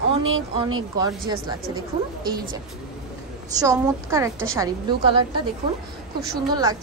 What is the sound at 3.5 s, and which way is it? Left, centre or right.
Speech, centre.